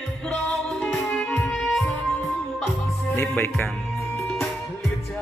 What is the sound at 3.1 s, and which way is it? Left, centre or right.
Speech, left.